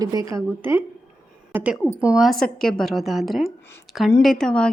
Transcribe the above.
ಬೇಕಾಗುತ್ತೆ. ಮತ್ತು ಉಪವಾಸಕ್ಕೆ ಬರೋದಾದರೆ ಖಂಡಿತವಾಗಿ.